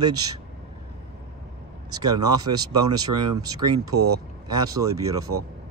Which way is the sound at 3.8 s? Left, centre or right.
Right.